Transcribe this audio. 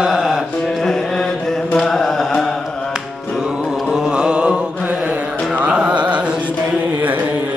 مكتوب.